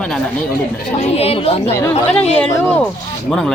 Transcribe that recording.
Man ana ni unod na siya. Yellow. Kanang yellow. Mo nang.